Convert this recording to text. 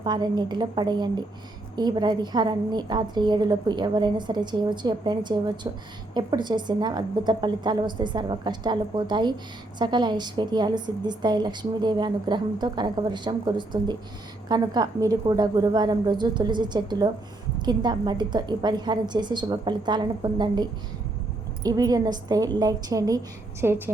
పారే నీటిలో పడేయండి. ఈ పరిహారాన్ని రాత్రి 7లోపు ఎవరైనా సరే చేయవచ్చు, ఎప్పుడైనా చేయవచ్చు. ఎప్పుడు చేసినా అద్భుత ఫలితాలు వస్తాయి. సర్వ కష్టాలు పోతాయి, సకల ఐశ్వర్యాలు సిద్ధిస్తాయి. లక్ష్మీదేవి అనుగ్రహంతో కనక వర్షం కురుస్తుంది. కనుక మీరు కూడా గురువారం రోజు తులసి చెట్టులో కింద మట్టితో ఈ పరిహారం చేసి శుభ ఫలితాలను పొందండి. ఈ వీడియో నచ్చితే లైక్ చేయండి, షేర్ చేయండి.